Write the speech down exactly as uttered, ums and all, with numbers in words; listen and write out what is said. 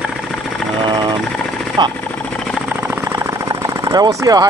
Um, huh. Well, we'll see how high.